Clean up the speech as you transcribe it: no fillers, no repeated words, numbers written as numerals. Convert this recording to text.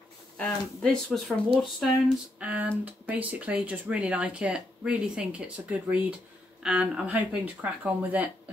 This was from Waterstones, and basically just really like it, really think it's a good read, and I'm hoping to crack on with it.